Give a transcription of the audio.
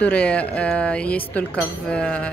Которые есть только в